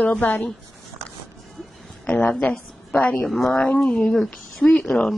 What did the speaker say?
Little buddy. I love this buddy of mine. You're a sweet little